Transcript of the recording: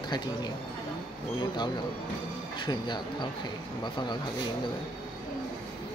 睇電影，冇嘢搞就全日喺屋企，唔係瞓覺睇電影嘅咧。